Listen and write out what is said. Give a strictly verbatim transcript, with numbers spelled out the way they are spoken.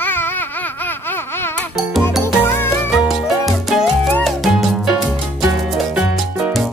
สวัสดีครับ